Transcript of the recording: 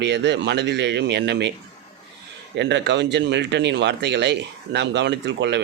மனதில் எழும் எண்ணமே என்ற கவிஞன் மில்டனின் வார்த்தைகளை நாம் கவனத்தில் கொள்ள.